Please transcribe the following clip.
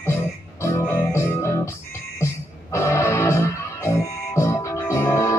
(no speech)